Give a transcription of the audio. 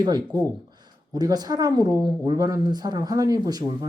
있고 우리가 사람으로 올바른 사람, 하나님이 보시 올바른.